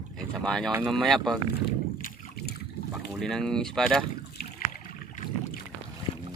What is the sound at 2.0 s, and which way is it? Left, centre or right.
Boat, left.